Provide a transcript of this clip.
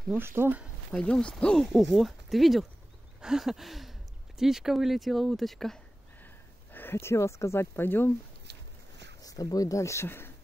Ну что, пойдем. Ого, ты видел? Птичка вылетела, уточка. Хотела сказать, пойдем с тобой дальше.